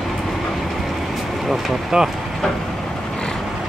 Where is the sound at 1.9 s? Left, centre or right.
Centre.